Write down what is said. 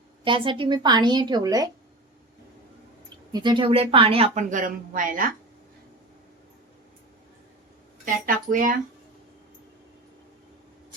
त्यासाठी मी पाणी ठेवलंय. इथे ठेवलंय पाणी आपण गरम व्हायला. त्यात टाकूया.